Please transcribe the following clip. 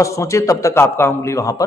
सोचे तब तक आपका उंगली वहां पर।